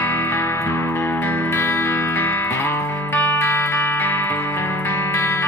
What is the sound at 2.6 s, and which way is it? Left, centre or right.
Music, left.